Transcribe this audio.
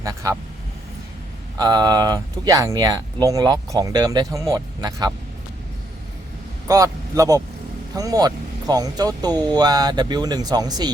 นะครับ ทุกอย่างเนี่ยลงล็อกของเดิมได้ทั้งหมดนะครับ ก็ระบบทั้งหมดของเจ้าตัว W124